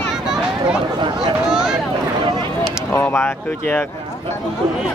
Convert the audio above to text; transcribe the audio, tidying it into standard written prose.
អូបាទគឺជា។